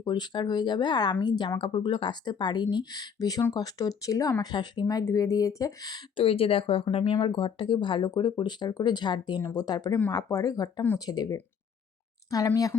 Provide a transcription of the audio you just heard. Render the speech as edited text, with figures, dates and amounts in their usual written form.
পরিষ্কার হয়ে যাবে। আর আমি জামা কাপড়গুলো কাচতে পারিনি, ভীষণ কষ্ট হচ্ছিলো, আমার শাশুড়ি মাই ধুয়ে দিয়েছে। তো এই যে দেখো, এখন আমি আমার ঘরটাকে ভালো করে পরিষ্কার করে ঝাড় দিয়ে নেবো, তারপরে মা পরে ঘরটা মুছে দেবে। আর আমি এখন